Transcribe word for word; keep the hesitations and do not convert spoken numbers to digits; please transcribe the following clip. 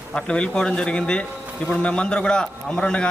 అట్లా వెళ్ళిపోవడం జరిగింది. ఇప్పుడు మేమందరూ కూడా అమరన్న.